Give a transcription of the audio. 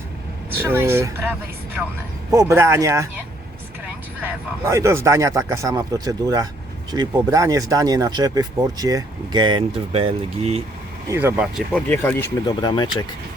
Trzymaj się prawej strony. Pobrania. Następnie skręć w lewo. No i do zdania taka sama procedura, czyli pobranie, zdanie naczepy w porcie Gent w Belgii. I zobaczcie, podjechaliśmy do brameczek.